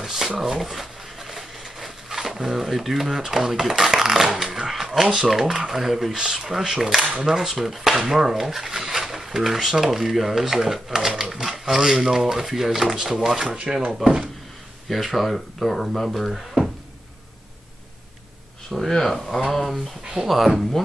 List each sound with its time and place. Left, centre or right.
0.0 s a sound: centre
0.4 s speech: centre
5.0 s speech: centre
6.1 s speech: centre
14.9 s speech: centre
18.9 s speech: centre